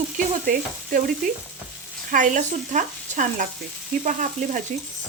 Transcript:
सुकी होते तेवढी ती खायलासुद्धा छान लागते. ही पहा आपली भाजी.